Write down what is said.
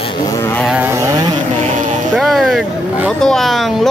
Third, Lotoang.